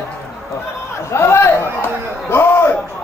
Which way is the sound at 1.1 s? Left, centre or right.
Left.